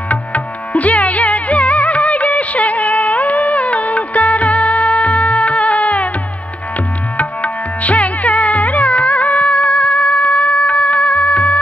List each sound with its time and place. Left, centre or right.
0.1 s music: left
7.2 s music: left